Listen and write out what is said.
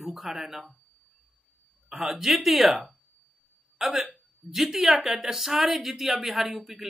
भूखा रहना। हाँ, जितिया, अब जितिया कहते हैं, सारे जितिया बिहार यूपी के।